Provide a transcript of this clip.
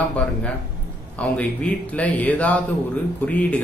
பாருங்க, அவங்க வீட்டில் ஏதாவது ஒரு குறியீடுகள்.